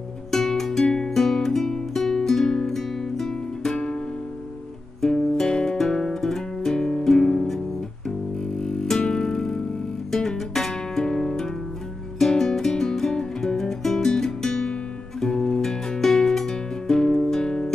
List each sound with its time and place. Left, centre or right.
0.3 s music: centre
5.0 s music: centre